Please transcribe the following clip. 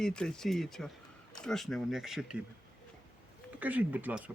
Сіється, сіється. Страшне воно, як щетина. Покажіть, будь ласка.